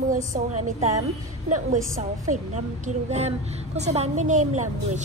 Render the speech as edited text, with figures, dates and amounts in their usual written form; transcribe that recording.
Số 28, nặng 16,5 kg, có giá bán bên em là 10.